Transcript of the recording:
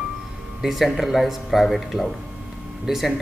Decentralized private cloud.